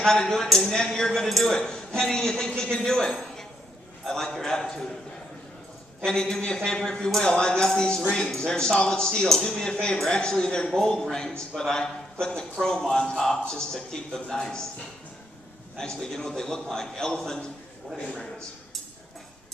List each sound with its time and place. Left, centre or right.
0.0 s speech: centre
6.0 s speech: centre
15.8 s speech: centre